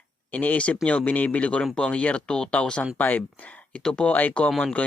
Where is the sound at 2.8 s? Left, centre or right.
Left.